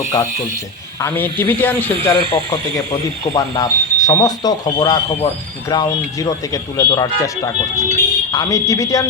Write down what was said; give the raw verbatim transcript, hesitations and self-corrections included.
কাজ চলছে। আমি টিভি টেন শিলচরের পক্ষ থেকে প্রদীপ কুমার নাথ সমস্ত খবরাখবর গ্রাউন্ড জিরো থেকে তুলে ধরার চেষ্টা করছি। আমি টিভি টেন।